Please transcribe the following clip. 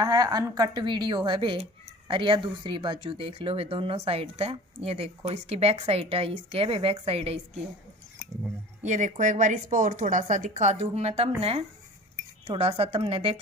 है, uncut video है बे। और या दूसरी बाजू देख लो बे, दोनों साइड ते। ये देखो, इसकी बैक साइड है इसके बे, बैक साइड है इसकी। ये देखो, एक बार इस पर और थोड़ा सा दिखा दूँ मैं तमने, थोड़ा सा तमने देख।